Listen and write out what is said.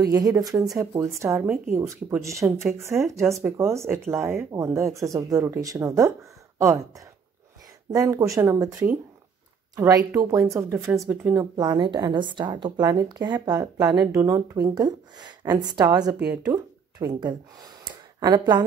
तो यही difference है pole star में कि उसकी position fix है just because it lie on the axis of the rotation of the earth. Then question number 3, write 2 points of difference between a planet and a star. तो planet क्या है? Planet do not twinkle and stars appear to twinkle. And a planet